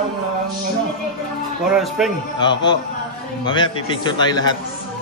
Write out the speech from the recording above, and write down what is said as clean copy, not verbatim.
Coral Spring. Opo. Mamaya, pipicture tayo lahat.